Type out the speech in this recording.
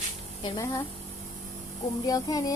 เห็นไหมคะ กลุ่มเดียวแค่นี้